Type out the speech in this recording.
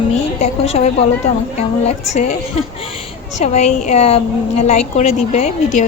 আমি। দেখো সবাই বলো তো আমাকে কেমন লাগছে। সবাই লাইক করে দিবে ভিডিও।